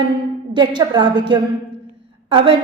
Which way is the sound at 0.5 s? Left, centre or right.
Centre.